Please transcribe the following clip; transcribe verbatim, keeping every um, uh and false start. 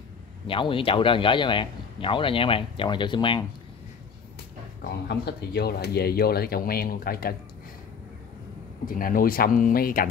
Nhổ nguyên cái chậu ra mình gửi cho bạn, nhổ ra nha các bạn. Chậu này chậu xi măng. Còn không thích thì vô lại, về vô lại cái chậu men luôn, cởi cởi. Chừng nào nuôi xong mấy cái cành.